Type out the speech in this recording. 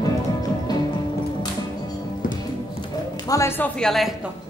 Mä olen Sofia Lehto.